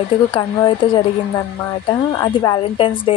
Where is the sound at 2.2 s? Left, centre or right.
Centre.